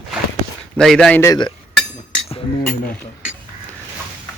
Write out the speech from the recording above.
ഇതാ അതിന്റെ ഇത്.